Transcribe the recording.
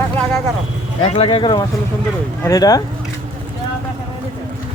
1,11,000। 1,11,000, মাশাআল্লাহ সুন্দর। আর এটা?